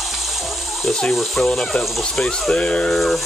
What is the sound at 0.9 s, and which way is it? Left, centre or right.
Speech, left.